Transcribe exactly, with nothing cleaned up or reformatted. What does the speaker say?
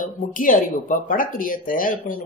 முக்கிய அறிவிப்பை படத்துடைய தயாரிப்பு.